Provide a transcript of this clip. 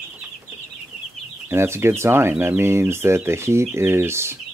And that's a good sign. That means that the heat is